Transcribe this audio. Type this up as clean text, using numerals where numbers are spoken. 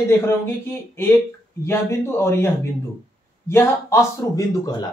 देख रहे होंगे कि एक यह बिंदु और यह बिंदु, यह अश्रु बिंदु कहलाता।